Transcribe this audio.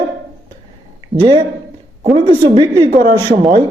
যে কোনো কিছু বিক্রি করার সময়।